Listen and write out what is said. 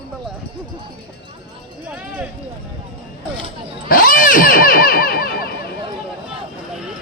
ఏయ్!